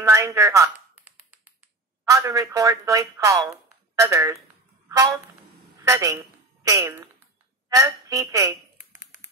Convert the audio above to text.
Reminder off. Auto record voice call. Others. Call. Setting. Games. STK.